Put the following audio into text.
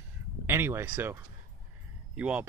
Anyway, so you all